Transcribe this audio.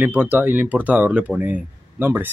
El importador le pone nombres.